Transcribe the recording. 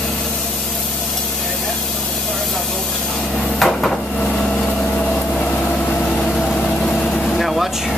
Now watch.